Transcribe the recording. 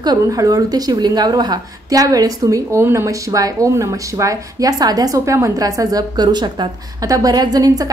करून हळूहळू ते शिवलिंगावर वाहा. त्यावेळेस तुम्ही ओम नमः शिवाय, ओम नमः शिवाय या साध्या सोप्या मंत्राचा जप करू शकतात. आता बऱ्याच जणींचं